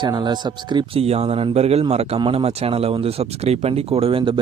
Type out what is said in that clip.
சேனலை சப்ஸ்கிரைப் செய்யாத நண்பர்கள் மறக்காமல் நம்ம சேனலை வந்து சப்ஸ்கிரைப் பண்ணி கூடவே இந்த